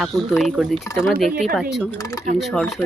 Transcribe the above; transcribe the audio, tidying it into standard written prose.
ঠাকুর তৈরি করে দিচ্ছি। তোমরা দেখতেই পাচ্ছ সরস্বতী।